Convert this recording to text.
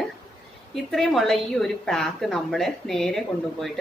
ഇത്രയുമുള്ള ഈ ഒരു പാക്ക് നമ്മൾ നേരെ കൊണ്ടുപോയിട്ട്